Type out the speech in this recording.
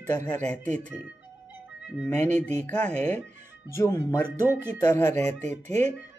तरह रहते थे। मैंने देखा है जो मर्दों की तरह रहते थे।